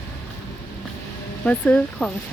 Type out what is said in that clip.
มาซื้อของ